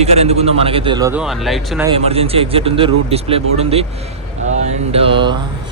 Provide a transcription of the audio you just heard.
Speaker ఎందుకుందో మనకైతే తెలియదు. And lights ఉన్నాయి, ఎమర్జెన్సీ ఎగ్జిట్ ఉంది, route display board ఉంది. అండ్.